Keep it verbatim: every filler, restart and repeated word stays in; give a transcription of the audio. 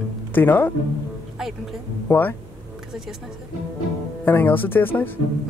Do you not? I eat them plain. Why? Because they taste nice. Anything else that tastes nice?